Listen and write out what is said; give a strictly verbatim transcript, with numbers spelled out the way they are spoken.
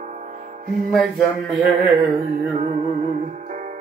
Make them hear you.